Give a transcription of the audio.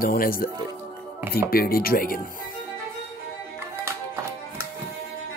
Known as the Bearded Dragon.